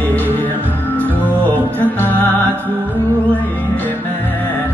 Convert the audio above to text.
โชคชะตาช่วยแม่